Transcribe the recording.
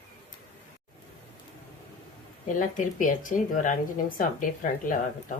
எல்லாம் திருப்பியாச்சு. இது ஒரு 5 நிமிஷம் அப்படியே ஃப்ரண்ட்டில் ஆகட்டும்.